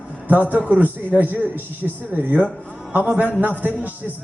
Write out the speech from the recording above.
Tahta kurusu ilacı şişesi veriyor. Ama ben naftalin şişesi.